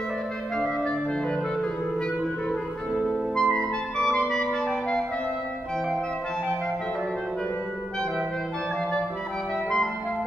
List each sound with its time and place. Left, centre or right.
2.9 s clarinet: centre